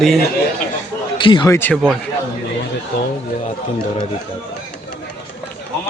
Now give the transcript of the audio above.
কি হয়েছে বল। আমাকে কও যে আর্থিং ধরা দিতে হবে।